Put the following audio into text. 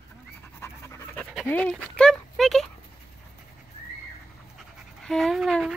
Hey, come, Maggie. Hello.